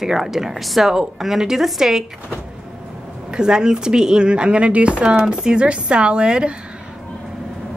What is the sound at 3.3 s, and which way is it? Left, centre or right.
Speech, centre.